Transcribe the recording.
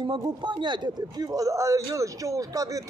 Не могу понять это пиво, а я что уж как это.